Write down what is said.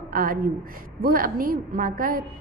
Are you. वो अपनी माँ का।